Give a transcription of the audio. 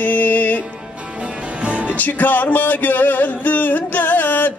Çıkarma gönlünden.